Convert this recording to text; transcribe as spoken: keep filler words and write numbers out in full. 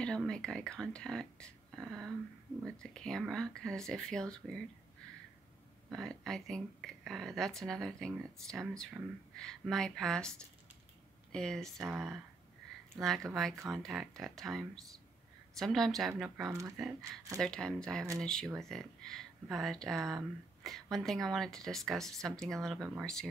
I don't make eye contact um, with the camera because it feels weird. But I think uh, that's another thing that stems from my past is uh, lack of eye contact at times. Sometimes I have no problem with it. Other times I have an issue with it. But um, one thing I wanted to discuss is something a little bit more serious.